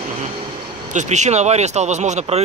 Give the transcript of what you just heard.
То есть причиной аварии стал, возможно, прорыв.